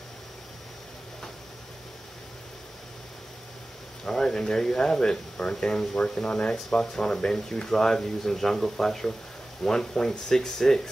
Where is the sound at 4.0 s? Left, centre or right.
Centre.